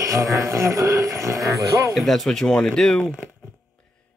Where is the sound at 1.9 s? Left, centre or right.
Centre.